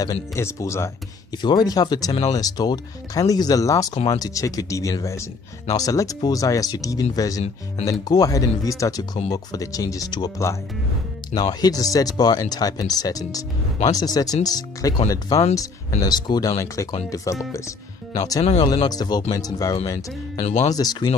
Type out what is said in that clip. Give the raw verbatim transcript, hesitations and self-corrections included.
Is Bullseye. If you already have the terminal installed, kindly use the last command to check your Debian version. Now select Bullseye as your Debian version and then go ahead and restart your Chromebook for the changes to apply. Now hit the search bar and type in settings. Once in settings, click on advanced and then scroll down and click on developers. Now turn on your Linux development environment, and once the screen